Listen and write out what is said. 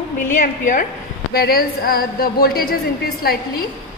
milliampere, whereas the voltage has increased slightly.